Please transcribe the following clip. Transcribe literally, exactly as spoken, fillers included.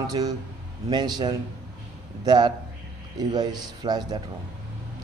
To mention that you guys flash that ROM.